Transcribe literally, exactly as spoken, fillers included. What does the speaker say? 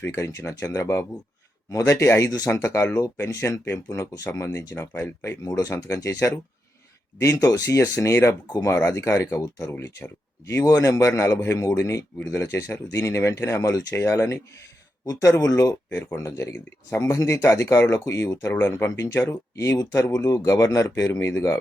స్వీకరించిన చంద్రబాబు మొదటి ఐదు సంతకాల్లో పెన్షన్ పెంపునకు సంబంధించిన ఫైల్పై మూడో సంతకం చేశారు. దీంతో సిఎస్ నీరబ్ కుమార్ అధికారిక ఉత్తర్వులు ఇచ్చారు. జీవో నెంబర్ నలభై మూడుని విడుదల చేశారు. దీనిని వెంటనే అమలు చేయాలని ఉత్తర్వుల్లో పేర్కొనడం జరిగింది. సంబంధిత అధికారులకు ఈ ఉత్తర్వులను పంపించారు. ఈ ఉత్తర్వులు గవర్నర్ పేరు మీదుగా.